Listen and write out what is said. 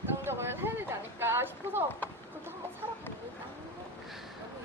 닭강정을 사야 되지 않을까 싶어서 그것도 한번 사러 갑니다.